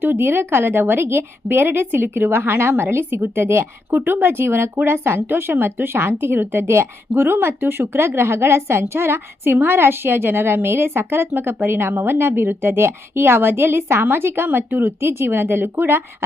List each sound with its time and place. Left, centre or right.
0.0 s a woman's voice: right